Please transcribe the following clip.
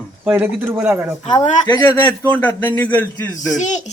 पहिले किती रुपये लागायला डॉक्टर? अहो. त्याच्यात आहे तोंडात निघल तीच दर.